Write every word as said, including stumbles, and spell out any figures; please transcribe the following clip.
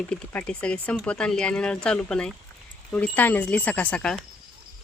पिती पाटी सगळे संपवत आणली आणि नळ चालू पण आहे. एवढी ताणजली सकाळ सकाळ.